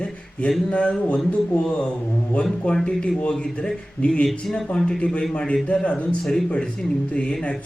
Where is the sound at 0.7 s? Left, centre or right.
Centre.